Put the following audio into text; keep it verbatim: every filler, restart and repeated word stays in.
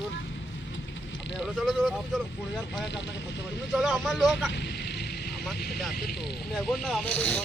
চলো চলো চলো, তুমি চলো। পড়ে যাওয়ার ভয় আছে, আপনাকে ধরতে পারি। তুমি চলো, আমার লোক, আমার ছেলে আছে তো। আপনি এগোন না, আমি।